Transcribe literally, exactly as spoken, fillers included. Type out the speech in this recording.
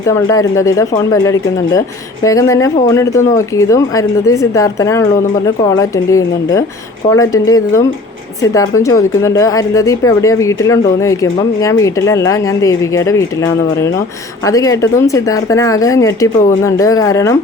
നമ്മളുടെ അരുന്ധതിയുടെ ഫോൺ ബെല്ലടിക്കുന്നുണ്ട്. വേഗം തന്നെ ഫോൺ എടുത്ത് നോക്കിയതും അരുന്ധതി സിദ്ധാർത്ഥനാണല്ലോ എന്ന് പറഞ്ഞ് കോൾ അറ്റൻഡ് ചെയ്യുന്നുണ്ട്. കോൾ അറ്റൻഡ് ചെയ്തതും സിദ്ധാർത്ഥൻ ചോദിക്കുന്നുണ്ട്, അരുന്ധതി ഇപ്പോൾ എവിടെയാണ്, വീട്ടിലുണ്ടോ എന്ന് ചോദിക്കുമ്പം ഞാൻ വീട്ടിലല്ല, ഞാൻ ദേവികയുടെ വീട്ടിലാണെന്ന് പറയുന്നു. അത് കേട്ടതും സിദ്ധാർത്ഥനാകെ ഞെട്ടിപ്പോകുന്നുണ്ട്. കാരണം